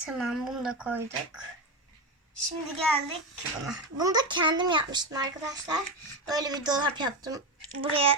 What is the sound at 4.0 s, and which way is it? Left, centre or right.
A child's voice, centre.